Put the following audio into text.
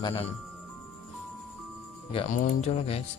Nggak muncul guys.